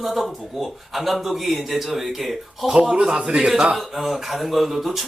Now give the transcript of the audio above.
하다고 보고 안 감독이 이제 좀 이렇게 덕으로 다스리겠다? 가는 걸로도.